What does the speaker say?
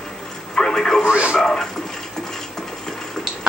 Friendly Cobra inbound.